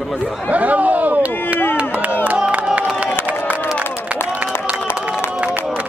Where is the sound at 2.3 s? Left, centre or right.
Right.